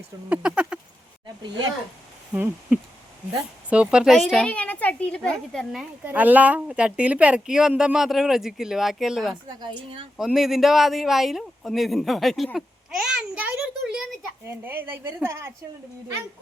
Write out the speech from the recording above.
Super ടേസ്റ്റാ. ഇങ്ങനെ ചട്ടിയിൽ പെരക്കി തരണേ. അല്ല, ചട്ടിയിൽ പെരക്കി വന്താൽ മാത്രമേ പ്രജിക്കില്ല, ബാക്കിയല്ലതാ. ഒന്ന് ഇതിന്റെ വായിലും ഒന്ന് ഇതിന്റെ വായിലും. എന്റെ ഒരു തുള്ളി വന്നിട്ടാ. എന്റെ ഇവര് ആക്ഷനുണ്ട് വീഡിയോ.